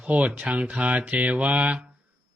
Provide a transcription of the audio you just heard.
Bojjhaṅgā ceva